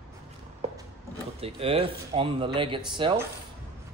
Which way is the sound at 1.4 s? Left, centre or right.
Centre.